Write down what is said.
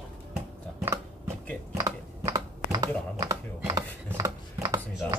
자, 깊게 깊게. 배운 대로 안 하면 어떡해요. 좋습니다.